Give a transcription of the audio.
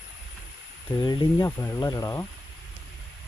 തെളിഞ്ഞ വെള്ളലടാ.